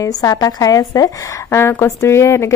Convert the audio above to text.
চাহ তাহ খাই আছে। কস্তুৰীয়ে এনেকৈ।